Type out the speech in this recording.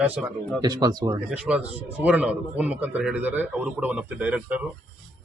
ಶಾಸಕರು ಯಶ್ಪಾಲ್ ಸುವರ್ಣ. ಯಶ್ಪಾಲ್ ಸುವರ್ಣ ಅವರು ಫೋನ್ ಮುಖಾಂತರ ಹೇಳಿದ್ದಾರೆ. ಅವರು ಕೂಡ one of the director.